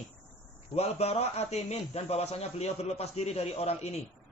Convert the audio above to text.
Wal bara'ati min, dan bahwasanya beliau berlepas diri dari orang ini.